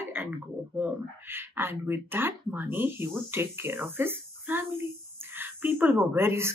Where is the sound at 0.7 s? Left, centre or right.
Centre.